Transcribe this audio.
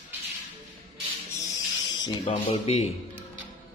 Si Bumblebee.